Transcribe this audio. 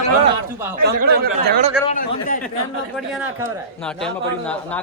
ઝઘડો કરવાનો. ના, ટ્રેનમાં પડી ના.